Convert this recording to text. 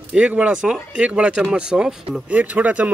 एक बड़ा चम्मच सौंफ, एक छोटा चम्मच।